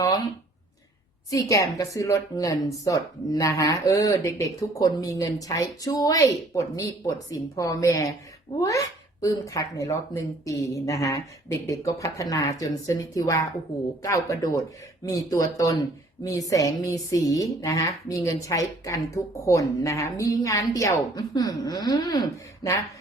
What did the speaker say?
อง ซีแกมก็ซื้อรถเงินสดนะคะเออ เด็กๆทุกคนมีเงินใช้ช่วยปลดหนี้ปลดสินพ่อแม่ว้าปลื้มคักในรอบ1 ปีนะคะเด็กๆก็พัฒนาจนชนิดที่ว่าโอ้โหก้าวกระโดด มีตัวตน มีแสงมีสีนะคะมีเงินใช้กันทุกคนนะคะมีงานเดี่ยวอื้อหือนะ